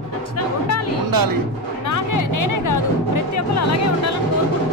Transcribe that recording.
ఖచ్చితంగా ఉండాలి. ఉండాలి. నేనే కాదు, ప్రతి ఒక్కరు అలాగే ఉండాలని కోరుకుంటున్నాను.